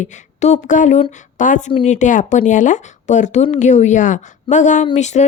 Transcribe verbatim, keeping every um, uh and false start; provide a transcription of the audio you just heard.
तूप घालून पाच मिनिटे आपण याला परतून घेऊया. बघा, मिश्रण.